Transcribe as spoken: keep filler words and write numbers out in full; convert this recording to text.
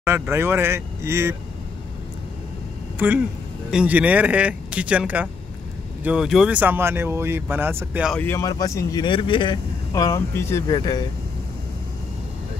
Driver है, ये full engineer है किचन का, जो जो भी सामान है वो ये बना सकते हैं। और ये हमारे पास इंजीनियर भी है और हम पीछे बैठे हैं।